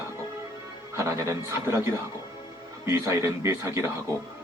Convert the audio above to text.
하고 하나냐는 사드락이라 하고 미사엘은 메삭이라 하고.